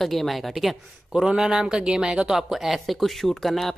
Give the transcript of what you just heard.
का गेम आएगा, ठीक है, कोरोना नाम का गेम आएगा। तो आपको ऐसे कुछ शूट करना है। आप।